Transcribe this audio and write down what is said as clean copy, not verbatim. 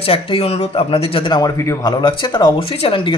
একটাই অনুরোধ, আপনাদের যাদের আমার ভিডিও ভালো লাগছে তারা অবশ্যই চ্যানেলটিকে